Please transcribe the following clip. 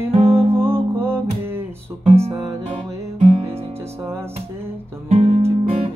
Novo começo, o passado é um erro, presente é só acerto, amor, eu te prometo.